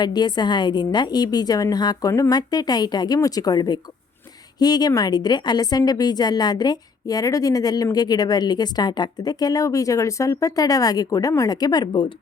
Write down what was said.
ಕಡ್ಡಿಯ ಸಹಾಯದಿಂದ ಈ ಬೀಜವನ್ನು ಹಾಕ್ಕೊಂಡು ಮತ್ತೆ ಟೈಟಾಗಿ ಮುಚ್ಚಿಕೊಳ್ಬೇಕು. ಹೀಗೆ ಮಾಡಿದರೆ ಅಲಸಂಡೆ ಬೀಜ ಅಲ್ಲಾದರೆ 2 ದಿನದಲ್ಲಿ ನಿಮಗೆ ಗಿಡ ಬರಲಿಕ್ಕೆ ಸ್ಟಾರ್ಟ್ ಆಗ್ತದೆ. ಕೆಲವು ಬೀಜಗಳು ಸ್ವಲ್ಪ ತಡವಾಗಿ ಕೂಡ ಮೊಳಕೆ ಬರ್ಬೋದು.